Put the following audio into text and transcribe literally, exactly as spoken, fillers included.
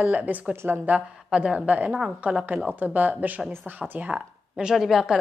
باسكتلندا بعد أنباء عن قلق الأطباء بشأن صحتها. من جانبها قالت.